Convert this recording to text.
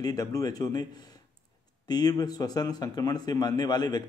लिए WHO ने तीव्र श्वसन संक्रमण से मरने वाले व्यक्ति।